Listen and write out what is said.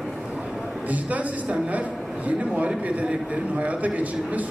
Dijital sistemler yeni muharip yeteneklerin hayata geçirilmesi.